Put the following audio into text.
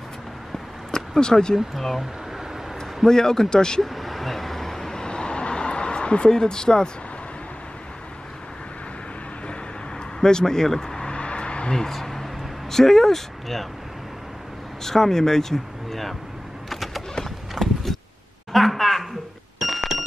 Dag schatje. Hallo. Wil jij ook een tasje? Nee. Hoe vind je dat het staat? Wees maar eerlijk. Niet. Serieus? Ja. Schaam je een beetje? Ja.